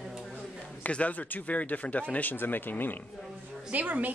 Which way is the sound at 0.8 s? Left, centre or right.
Left.